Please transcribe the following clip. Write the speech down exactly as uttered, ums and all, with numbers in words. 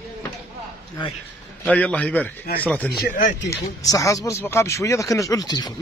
هاي. هاي الله يبارك، صلاة النبي. هاي التليفون. صح، اصبر اصبر قابل شوية، ذاك نرجعوا للتليفون.